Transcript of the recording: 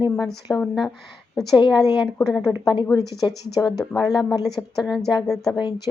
నీ మనసులో ఉన్న నువ్వు చేయాలి అనుకుంటున్నటువంటి పని గురించి చర్చించవద్దు. మరలా మరలా చెప్తున్నాను, జాగ్రత్త వహించు.